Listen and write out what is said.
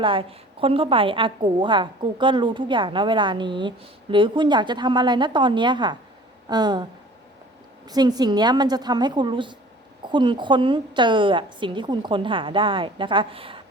ไลน์ค้นเข้าไปอากูค่ะ Google รู้ทุกอย่างนะเวลานี้ หรือคุณอยากจะทำอะไรนะตอนนี้ค่ะ เออ สิ่งนี้มันจะทำให้คุณรู้ คุณค้นเจอสิ่งที่คุณค้นหาได้นะคะ